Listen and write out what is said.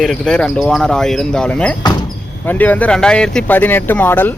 இருக்குது. ரெண்டு ஓனர் இருந்தாலுமே வண்டி வந்து 2018 மாடல்.